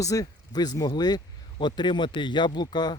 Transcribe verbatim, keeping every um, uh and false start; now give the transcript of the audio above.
Ви змогли отримати яблука.